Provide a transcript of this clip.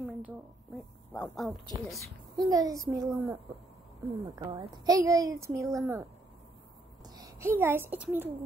Oh, Jesus. Hey guys, it's me, Limo. Oh my god. Hey guys, it's me, Limo. Hey guys, it's me,